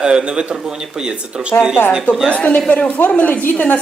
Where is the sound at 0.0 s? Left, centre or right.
Centre.